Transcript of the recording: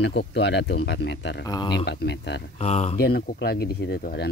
Nekuk tuh ada tuh 4 meter. Ini 4 meter. Dia nekuk lagi di situ tuh ada.